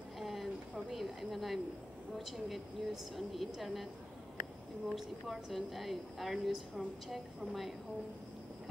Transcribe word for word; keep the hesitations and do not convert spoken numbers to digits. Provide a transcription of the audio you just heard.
And for me, when I'm watching it news on the internet, the most important I, are news from Czech, from my home.